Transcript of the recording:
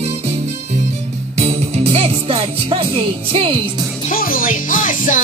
It's the Chuck E. Cheese! Totally awesome!